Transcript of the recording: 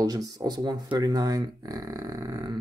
Intelligence is also 139, and